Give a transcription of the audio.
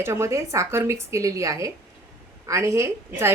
त्याच्यामध्ये साखर मिक्स केलेली आहे आणि हे.